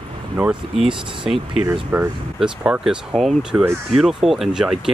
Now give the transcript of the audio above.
Northeast St. Petersburg. This park is home to a beautiful and gigantic